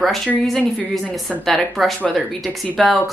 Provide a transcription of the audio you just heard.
Brush you're using. If you're using a synthetic brush, whether it be Dixie Belle,